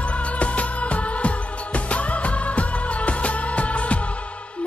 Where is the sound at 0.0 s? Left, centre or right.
Left.